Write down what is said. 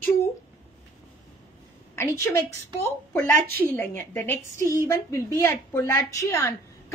2 Anicham Expo Pollachi இல்லைங்க. The next event will be at Pollachi on.